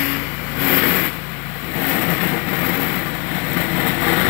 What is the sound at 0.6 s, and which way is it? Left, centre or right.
Vehicle, left.